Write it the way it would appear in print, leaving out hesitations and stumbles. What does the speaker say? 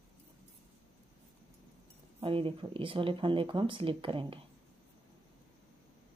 अभी देखो इस वाले फंदे को हम स्लिप करेंगे।